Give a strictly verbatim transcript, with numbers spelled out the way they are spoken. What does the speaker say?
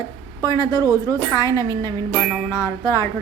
पण आता रोज रोज काय नवीन नवीन बनवणार, तर आठवड्यात.